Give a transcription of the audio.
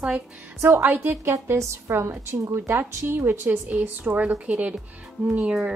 Like, so I did get this from Chingudachi, which is a store located near